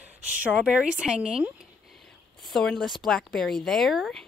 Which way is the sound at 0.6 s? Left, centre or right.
Centre.